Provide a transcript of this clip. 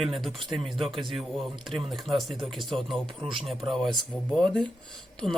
Недопустимість доказів, отриманих внаслідок істотного порушення права і свободи, то.